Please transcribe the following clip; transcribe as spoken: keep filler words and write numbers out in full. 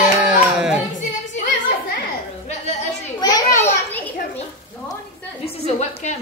Let me see, let me see. Wait, what's that? Let, let, let's see. Wait, wait, wait. This is a webcam.